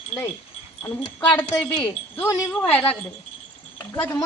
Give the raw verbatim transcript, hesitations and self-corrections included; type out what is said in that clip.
लय आणि काढतंय बी, दोन्ही बी व्हायला लागले गद.